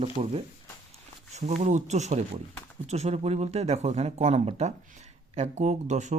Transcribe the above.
করবে। সংখ্যাগুলো উচ্চ স্বরে পড়ি। উচ্চ স্বরে পড়ি বলতে দেখো এখানে ক নম্বরটা একক, দশক।